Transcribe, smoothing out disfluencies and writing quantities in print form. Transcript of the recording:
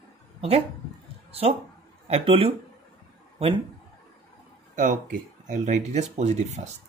Okay, so I told you when, okay, I will write it as positive first.